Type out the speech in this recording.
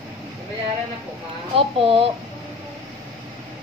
Bayaran na po, ma'am. Opo.